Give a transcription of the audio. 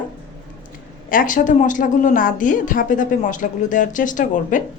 একসাথে মশলাগুলো না দিয়ে ধাপে ধাপে মশলাগুলো দেওয়ার চেষ্টা করবেন।